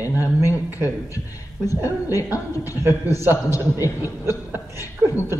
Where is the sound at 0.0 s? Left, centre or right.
Right.